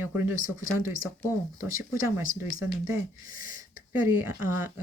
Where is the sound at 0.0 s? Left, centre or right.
Centre.